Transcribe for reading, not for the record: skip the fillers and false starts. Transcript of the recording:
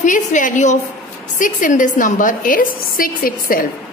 Face value of 6 in this number is 6 itself.